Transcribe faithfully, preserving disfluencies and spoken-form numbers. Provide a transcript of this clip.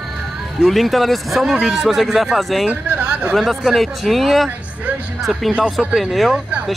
E o link tá na descrição do vídeo, se você quiser fazer, hein? Eu vendo as canetinhas, você pintar o seu pneu.